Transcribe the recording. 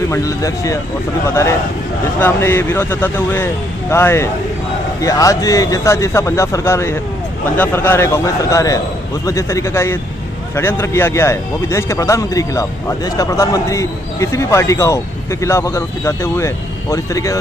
मंडल अध्यक्ष और सभी पधारे, जिसमें हमने ये विरोध जताते हुए कहा है कि आज जैसा जैसा पंजाब सरकार है, कांग्रेस सरकार है, उसमें जिस तरीके का ये षड्यंत्र किया गया है, वो भी देश के प्रधानमंत्री के खिलाफ। आज देश का प्रधानमंत्री किसी भी पार्टी का हो, उसके खिलाफ अगर उसके जाते हुए और इस तरीके।